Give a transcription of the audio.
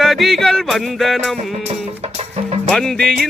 வந்தனம் வந்தியின்.